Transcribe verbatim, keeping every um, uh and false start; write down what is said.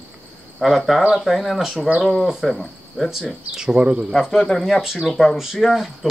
Αλλά τα άλατα είναι ένα σοβαρό θέμα, έτσι. Σοβαρότατο. Αυτό ήταν μια ψιλοπαρουσία. Το